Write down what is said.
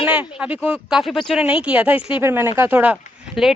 है अभी को काफ़ी बच्चों ने नहीं किया था, इसलिए फिर मैंने कहा थोड़ा लेट।